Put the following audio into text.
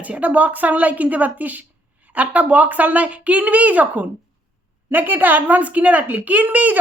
একটা বক্স আনলাই কিনতে পারতিস, একটা বক্স আলনায় কিনবিই যখন, নাকি এটা অ্যাডভান্স কিনে রাখলি, কিনবিই।